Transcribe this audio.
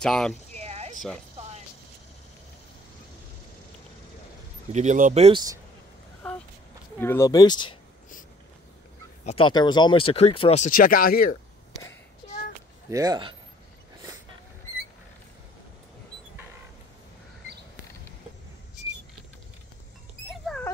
Time. Yeah, it's fun. Give you a little boost. Give you a little boost. I thought there was almost a creek for us to check out here. Yeah. Yeah.